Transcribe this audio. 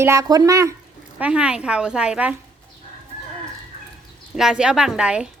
อีหลาคนมา ไปหายเข่าใส่ไป อีหลาสิเอาบังใด